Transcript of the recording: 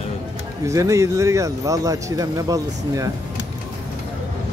Üzerine yedileri geldi. Vallahi Çiğdem ne ballısın ya.